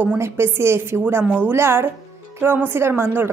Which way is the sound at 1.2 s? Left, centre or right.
Right.